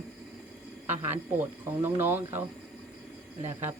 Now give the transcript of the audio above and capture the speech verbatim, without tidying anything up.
อาหารโปรดของน้องๆเขา นะครับ